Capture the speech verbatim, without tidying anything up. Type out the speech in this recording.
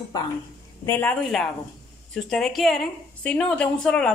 Pan de lado y lado. Si ustedes quieren, si no, de un solo lado.